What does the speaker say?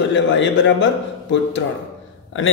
એટલે એ બરાબર 0.3. અને